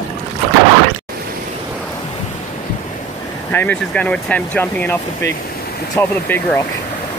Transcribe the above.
Hamish is going to attempt jumping in off the top of the big rock.